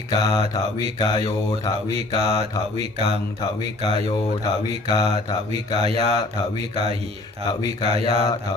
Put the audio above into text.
Dvikā dvikāyo dvikā dvikaṃ dvikāyo dvikā dvikāya dvikāhi dvikāya.